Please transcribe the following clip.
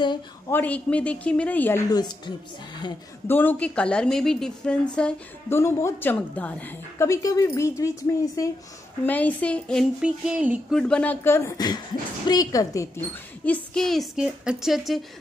है और एक में देखिए मेरा येलो स्ट्रिप्स है। दोनों के कलर में भी डिफरेंस है, दोनों बहुत चमकदार हैं। कभी कभी बीच बीच में मैं इसे NPK liquid बनाकर स्प्रे कर देती हूँ। इसके अच्छे अच्छे।